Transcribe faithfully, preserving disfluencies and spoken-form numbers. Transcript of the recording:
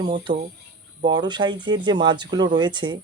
মতো বড় সাইজের যে মাছগুলো রয়েছে।